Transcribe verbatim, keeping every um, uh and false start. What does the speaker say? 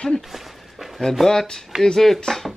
And that is it.